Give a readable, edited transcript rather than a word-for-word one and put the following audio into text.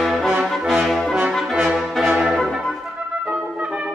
(no speech)